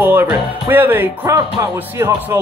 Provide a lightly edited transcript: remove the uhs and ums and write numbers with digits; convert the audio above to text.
All over it. We have a crock pot with Seahawks all